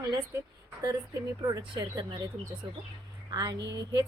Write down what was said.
चांगले असतील तरच ते मी प्रोडक्ट शेअर करणार आहे तुमच्यासोबत. आणि हेच.